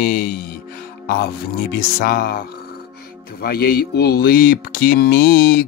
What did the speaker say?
А в небесах твоей улыбки миг.